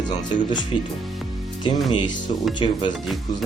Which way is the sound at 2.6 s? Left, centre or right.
Left.